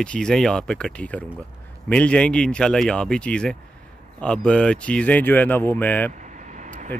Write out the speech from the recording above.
चीज़ें यहाँ पे इकट्ठी करूँगा, मिल जाएंगी इंशाल्लाह यहाँ भी चीज़ें। अब चीज़ें जो है ना वो मैं।